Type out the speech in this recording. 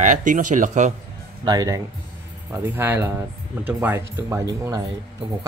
Tiếng nó sẽ lật hơn, đầy đặn. Và thứ hai là mình trưng bày những con này trong phòng khách.